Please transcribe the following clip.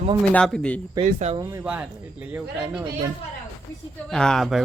મમ્મીને આપી દે પૈસા, મમ્મી બહાર, એટલે એવું કાંઈ ન હોય બંધ. હા ભાઈ.